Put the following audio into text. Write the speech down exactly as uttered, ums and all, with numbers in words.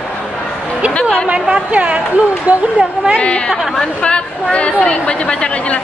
Itulah manfaatnya. Lu gua undang kemarin. Eh, manfaat eh, sering baca-baca nggak jelas.